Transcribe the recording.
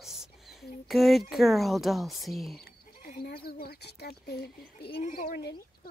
Good girl, Dulcie. I've never watched a baby being born in.